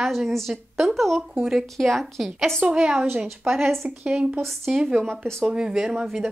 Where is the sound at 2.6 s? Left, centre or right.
Centre.